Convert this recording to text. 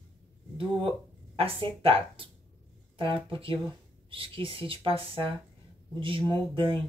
do acetato, tá? Porque eu esqueci de passar o desmoldante.